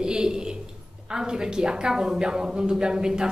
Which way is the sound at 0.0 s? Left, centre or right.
Right.